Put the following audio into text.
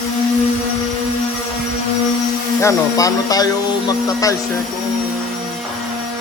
Yan o, paano tayo magta-tiles eh kung